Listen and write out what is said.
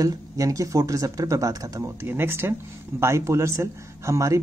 यानी कि फोटोरिसेप्टर पे बात खत्म होती है। नेक्स्ट है बाइपोलर सेल। हमारी